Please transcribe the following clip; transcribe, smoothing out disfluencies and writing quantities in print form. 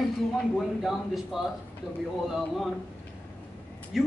Improve on going down this path that we all are on. You